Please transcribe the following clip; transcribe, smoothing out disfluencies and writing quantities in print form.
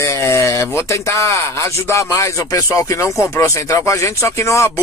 Vou tentar ajudar mais o pessoal que não comprou a central com a gente, só que não